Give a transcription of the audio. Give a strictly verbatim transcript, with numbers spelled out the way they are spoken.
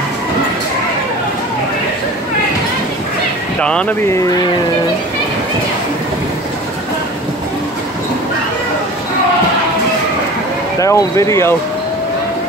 Donovan. They're on video.